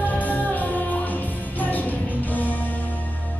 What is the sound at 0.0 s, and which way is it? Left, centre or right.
Music, left.